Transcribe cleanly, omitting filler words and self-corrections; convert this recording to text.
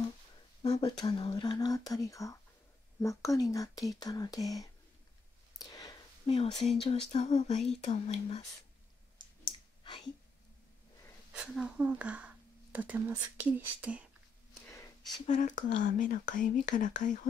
まぶたの裏のあたりが真っ赤になっていたので、目を洗浄した方がいいと思います。はい。その方がとてもすっきりして、しばらくは目のかゆみから解放。